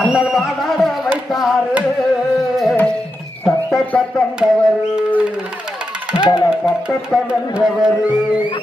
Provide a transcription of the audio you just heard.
அண்ணல் வாதாட வைத்தாரு, சட்டத்தை தந்தவரு, பல பட்டத்தை வென்றவரு.